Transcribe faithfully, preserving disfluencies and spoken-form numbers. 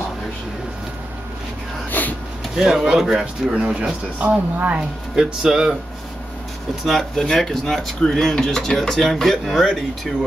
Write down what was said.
Oh, there she is. Huh? God. Yeah, well, photographs do her no justice. Oh my. It's uh, it's not, the neck is not screwed in just yet. See, I'm getting Yeah. ready to.